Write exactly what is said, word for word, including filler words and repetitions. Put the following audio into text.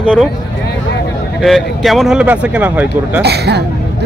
গরু কেমন হলে বেচা কেনা হয় গরুটা?